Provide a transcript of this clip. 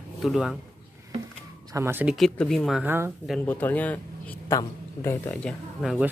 Itu doang. Sama sedikit lebih mahal dan botolnya hitam. Udah itu aja. Nah, gue.